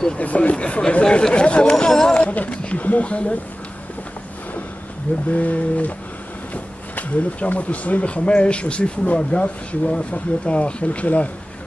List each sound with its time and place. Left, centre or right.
0.2 s speech: left
1.1 s chatter: left
2.3 s speech: left
5.3 s speech: left